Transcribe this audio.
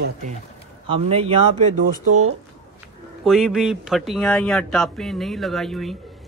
जाते हैं। हमने यहाँ पे दोस्तों कोई भी फटियाँ या टापें नहीं लगाई हुई।